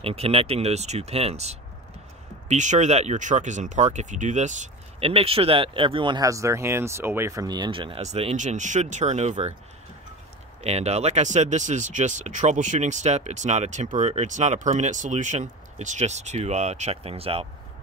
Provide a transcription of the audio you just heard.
And connecting those two pins. Be sure that your truck is in park if you do this, and make sure that everyone has their hands away from the engine, as the engine should turn over. And like I said, this is just a troubleshooting step. It's not a temporary, it's not a permanent solution. It's just to check things out.